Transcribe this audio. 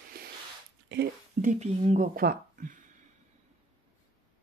E dipingo qua.